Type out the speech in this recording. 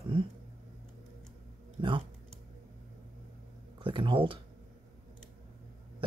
No. Click and hold.